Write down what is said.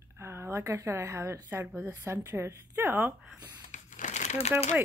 Like I said, I haven't said what the scent is still, so I'm gonna wait.